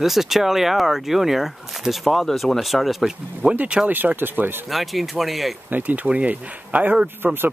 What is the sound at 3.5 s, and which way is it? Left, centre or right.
Speech, centre.